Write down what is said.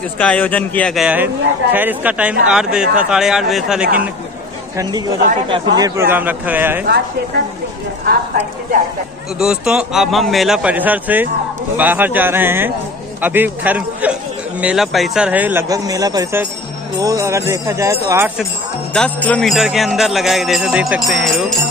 इसका आयोजन किया गया है। खैर इसका टाइम 8 बजे था, 8:30 बजे था, लेकिन ठंडी की वजह से काफ़ी लेट प्रोग्राम रखा गया है। तो दोस्तों अब हम मेला परिसर से बाहर जा रहे हैं। अभी खैर मेला परिसर है, लगभग मेला परिसर वो अगर देखा जाए तो 8 से 10 किलोमीटर के अंदर लगा है, जैसे देख सकते हैं लोग।